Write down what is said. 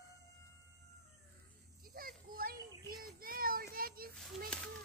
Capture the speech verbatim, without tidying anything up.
This is going bigger already. Making.